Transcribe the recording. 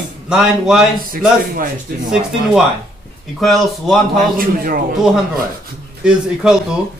9y plus 16y equals 1200 is equal to.